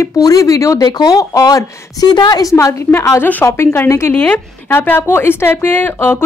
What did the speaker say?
पूरी वीडियो देखो और सीधा इस मार्केट में आ जाओ शॉपिंग करने के लिए। यहाँ पे आपको इस टाइप के कुछ।